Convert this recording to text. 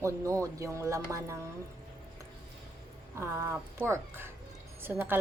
Unod, yung laman ng pork. So,